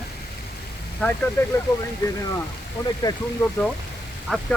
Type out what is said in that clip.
সাইডটা দেখলে কবেন যে না অনেকটা সৌন্দর্য। আজকে।